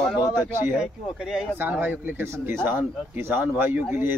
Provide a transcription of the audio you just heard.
बहुत अच्छी है। किसान भाइयों के लिए। किसान भाइयों के लिए।